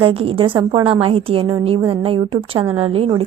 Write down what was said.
ಹಾಗಾಗಿ ಇದರ ಸಂಪೂರ್ಣ ಮಾಹಿತಿಯನ್ನು ನೀವು ನನ್ನ ಯೂಟ್ಯೂಬ್ ಚಾನಲಲ್ಲಿ ನೋಡಿ.